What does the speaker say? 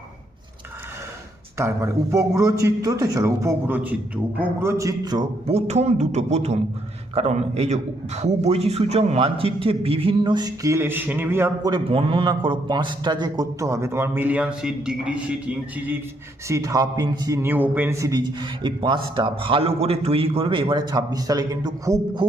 তারপরে উপগ্রহ চিত্রতে চলো, উপগ্রহ চিত্র প্রথম দুটো, প্রথম কারণ এই যে ভূবৈচিত্র্যসূচক মানচিত্রে বিভিন্ন স্কেলে শ্রেণীবিভাগ করে বর্ণনা করো, পাঁচটা যে করতে হবে তোমার, million sheet, degree sheet, inch sheet, half inch, new open series, এই পাঁচটা ভালো করে তৈরি করবে। এবারে 26 সালে কিন্তু খুব খুব।